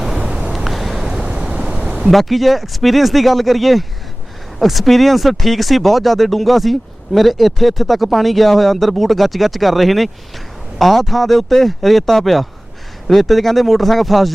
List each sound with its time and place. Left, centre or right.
0.0 s waves: centre
1.7 s a sound: right
2.0 s speech: centre